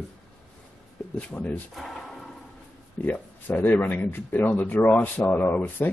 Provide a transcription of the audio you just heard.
But this one is, yep. So they're running a bit on the dry side, I would think.